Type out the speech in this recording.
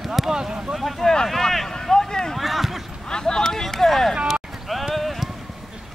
Macie! Nogi! No piłkę!